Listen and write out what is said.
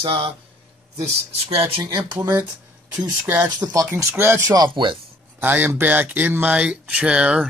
This scratching implement to scratch the fucking scratch off with. I am back in my chair.